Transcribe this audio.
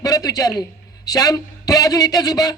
परत विचारले, श्याम, तू अजून इथेच उभा?